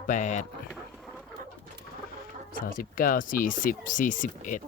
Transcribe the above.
38 39 40 41.